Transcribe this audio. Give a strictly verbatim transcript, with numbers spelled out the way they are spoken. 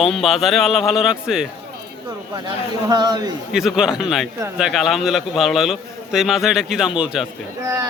কম বাজারে আল্লাহ ভালো রাখছে, কিছু করার নাই। যাক আলহামদুলিল্লাহ, খুব ভালো লাগলো। তো এই মাঝারিটা কি দাম বলছে আজকে?